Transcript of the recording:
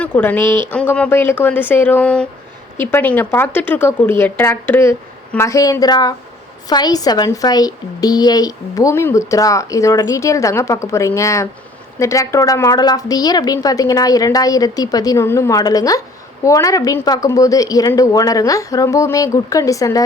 உடனே உங்கள் மொபைலுக்கு வந்து சேரும். இப்போ நீங்கள் பார்த்துட்ருக்கக்கூடிய tractor Mahindra 575 DI Bhoomiputra. இதோட டீட்டெயில் தாங்க பார்க்க போகிறீங்க. இந்த டிராக்டரோட model of the year அப்படின்னு பார்த்தீங்கன்னா 2011 மாடலுங்க. ஓனர் அப்படின்னு பார்க்கும்போது இரண்டு ஓனருங்க. ரொம்பவுமே குட் கண்டிஷனில்.